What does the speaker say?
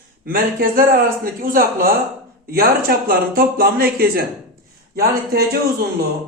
Merkezler arasındaki uzaklığa yarıçapların toplamını ekleyeceğim. Yani TC uzunluğu.